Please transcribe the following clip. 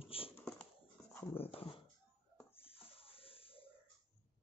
हो गया था।